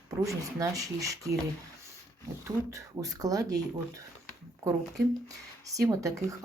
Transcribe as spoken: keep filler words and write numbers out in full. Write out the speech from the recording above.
Пружність нашій шкірі. Тут у складі от коробки сім отаких.